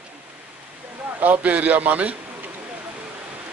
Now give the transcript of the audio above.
A beri ya mami.